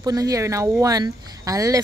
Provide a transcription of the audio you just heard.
Unu hair inna one and left.